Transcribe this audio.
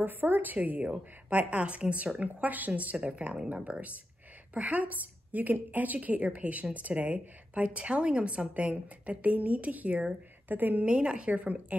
Refer to you by asking certain questions to their family members. Perhaps you can educate your patients today by telling them something that they need to hear that they may not hear from.